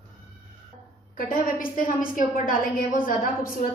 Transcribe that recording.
कटे हुए पिस्ते हम इसके ऊपर डालेंगे, वो ज़्यादा खूबसूरत।